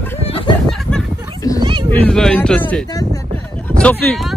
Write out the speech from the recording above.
He's not interested. Sophie.